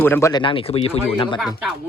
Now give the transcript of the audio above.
นำเบิดเลยนางนี่ คือบ่มีผู้อยู่นำบัดนี้ เจ้า